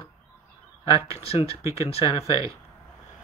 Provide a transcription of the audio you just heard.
Atkinson, Topeka, and Santa Fe.